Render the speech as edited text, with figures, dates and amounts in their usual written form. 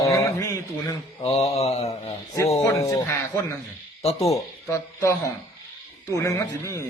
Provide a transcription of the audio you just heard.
ห้องหนึงมันสิมีตู้หนึง อ๋อ เออ เออ เออ 10 คน 15 คนจังซี่ ต่อตู้ ต่อห้อง ตู้หนึ่งมันสิมี